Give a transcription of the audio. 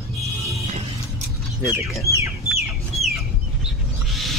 ये देखें।